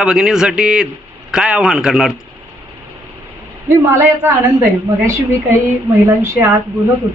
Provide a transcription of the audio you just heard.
भगिनींसाठी काय आवाहन करणार? मला याचा आनंद आहे. मगाशी मी काही महिलांशी आज बोलत होते.